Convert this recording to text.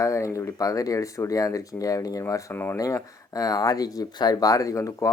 நீங்கள் இப்படி பதறி அடிச்சுட்டு ஓடியாந்துருக்கீங்க அப்படிங்கிற மாதிரி சொன்ன உடனே ஆதிக்கு, சாரி, பாரதிக்கு வந்து கோவம்.